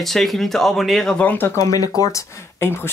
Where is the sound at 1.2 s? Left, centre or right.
Left.